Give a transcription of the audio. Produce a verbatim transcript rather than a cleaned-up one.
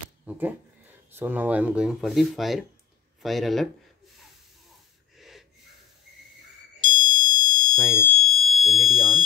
Okay, so now I am going for the fire fire alert, fire L E D on.